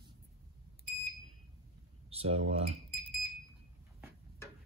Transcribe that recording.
So.